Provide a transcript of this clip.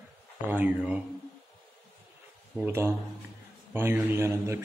Banyo. Buradan banyonun yanında.